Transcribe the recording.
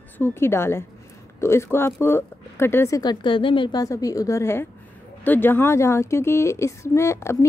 सूखी डाल है, तो इसको आप कटर से कट कर दें। मेरे पास अभी उधर है, तो जहाँ जहाँ, क्योंकि इसमें अपनी।